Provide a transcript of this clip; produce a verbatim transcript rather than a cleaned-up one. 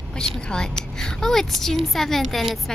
Whatchamacallit? Oh, it's June seventh and it's my